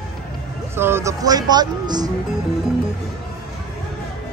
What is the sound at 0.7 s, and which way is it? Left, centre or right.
Speech, centre.